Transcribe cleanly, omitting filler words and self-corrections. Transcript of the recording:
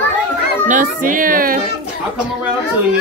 Nasir. I'll come around to you.